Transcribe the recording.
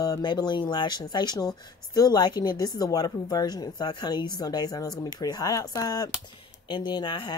Maybelline Lash Sensational. Still liking it. This is a waterproof version, and so I kind of use this on days I know it's going to be pretty hot outside. And then I